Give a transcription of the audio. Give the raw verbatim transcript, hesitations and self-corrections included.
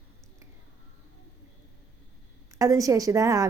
അതിനുശേഷം ഇതാ.